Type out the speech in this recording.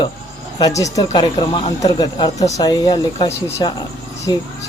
राज्यस्तर कार्यक्रमाअंतर्गत अर्थसहाय्य या लेखाशिषा.